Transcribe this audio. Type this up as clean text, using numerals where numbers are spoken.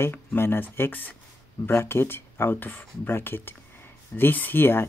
Minus x bracket out of bracket. This here.